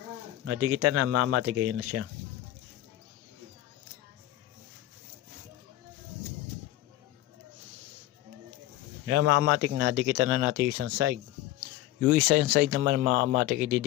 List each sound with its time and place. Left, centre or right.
0.4 s speech: right
9.0 s speech: right